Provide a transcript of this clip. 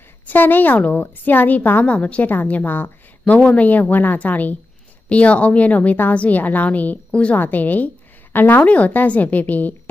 ခြံထဲရောက်လို့ဆရာကြီးဘာမှမဖြစ်တာမြင်မှမဝမရဲဝင်လာကြတယ်။ပြီးတော့အုံမြင့်တို့မိသားစုရဲ့အလောင်းတွေဥစွာတဲ့တယ်။အလောင်းတွေကိုတန့်စင်ပေးပြီး